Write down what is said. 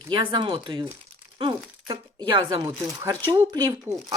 Я замотую, ну, так, я замотую в харчову плівку.